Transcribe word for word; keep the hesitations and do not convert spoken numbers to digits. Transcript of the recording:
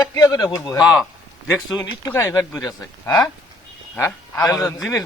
এক টিয়া করে পড়বো। হ্যাঁ, দেখছুন, একটু খাই পেট ভরে আছে। হ্যাঁ। হ্যাঁ, আমার- তাহলে জিনিস।